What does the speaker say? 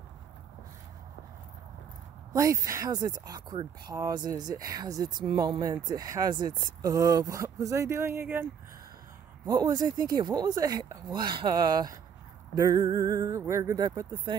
Life has its awkward pauses. It has its moments. It has its, what was I doing again? What was I thinking? What was I, where did I put the thing?